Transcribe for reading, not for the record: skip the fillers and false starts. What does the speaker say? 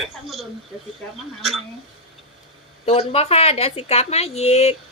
คันบ่โดนก็สิกลับมาหาใหม่ โดนบ่ค่ะ เดี๋ยวสิกลับมาอีก